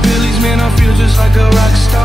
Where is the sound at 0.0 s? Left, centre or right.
Centre.